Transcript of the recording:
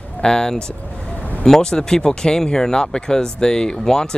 And most of the people came here not because they wanted